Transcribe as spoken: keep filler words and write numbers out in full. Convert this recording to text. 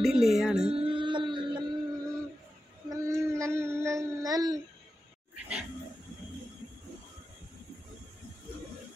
Delay ആണ്.